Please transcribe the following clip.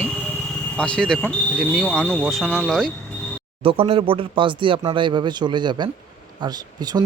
পাশে দেখুন যে নিউ আনু বসনালয়, দোকানের বোর্ডের পাশ দিয়ে আপনারা এভাবে চলে যাবেন। আর পিছন।